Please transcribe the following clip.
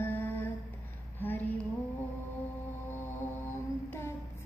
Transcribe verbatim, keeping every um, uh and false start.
Hari Om.